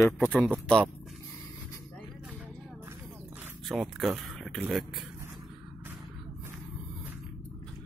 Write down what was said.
প্রচন্ড তাপ। চমৎকার একটি লেক।